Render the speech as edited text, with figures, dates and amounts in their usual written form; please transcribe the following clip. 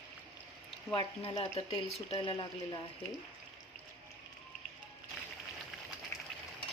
वाटणाला आता तेल सुटायला लागलेलं आहे.